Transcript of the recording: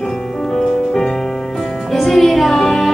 Isn't it